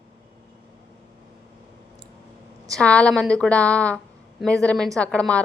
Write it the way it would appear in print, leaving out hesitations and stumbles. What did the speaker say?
చాలామంది కూడా మెజర్మెంట్స్ అక్కడ.